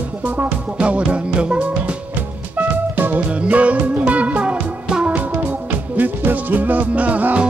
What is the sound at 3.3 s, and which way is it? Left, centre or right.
Music, right.